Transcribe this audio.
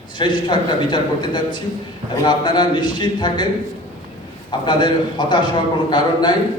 শ্রেষ্ঠ একটা বিচার করতে যাচ্ছি এবং আপনারা নিশ্চিত থাকেন, আপনাদের হতাশ হওয়ার কোনো কারণ নাই।